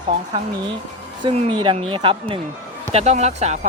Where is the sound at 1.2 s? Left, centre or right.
Centre.